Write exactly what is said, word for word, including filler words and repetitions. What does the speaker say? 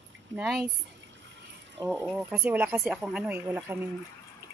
Nice. Oo, kasi wala kasi akong ano eh, wala kaming.